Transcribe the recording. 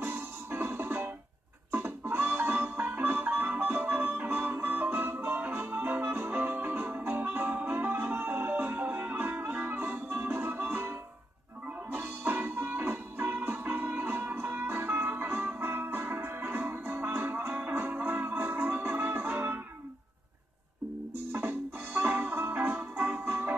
(no speech)